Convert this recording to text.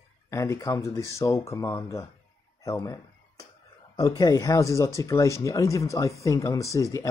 And he comes with the Soul Commander helmet. Okay, how's his articulation? The only difference I think I'm going to see is the